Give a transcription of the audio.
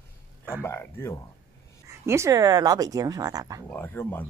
咱买的地方。您是老北京是吧，大哥？我是满。